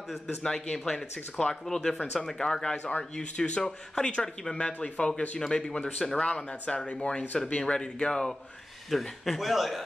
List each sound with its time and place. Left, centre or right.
0.4 s speech: centre
1.4 s speech: centre
8.9 s a man's voice: centre